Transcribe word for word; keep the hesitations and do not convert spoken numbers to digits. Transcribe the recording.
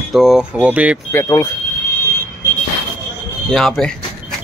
तो वो भी पेट्रोल यहाँ पे।